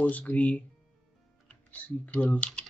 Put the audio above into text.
PostgreSQL.